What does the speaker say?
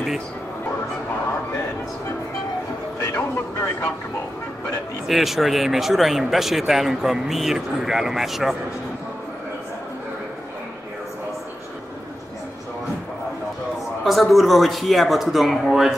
És hölgyeim és uraim, besétálunk a Mir űrállomásra. Az a durva, hogy hiába tudom, hogy